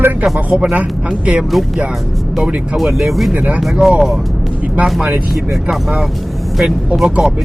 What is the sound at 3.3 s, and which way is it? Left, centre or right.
Speech, right.